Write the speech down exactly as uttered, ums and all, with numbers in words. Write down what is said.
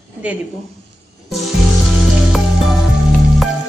দিয়ে দিব।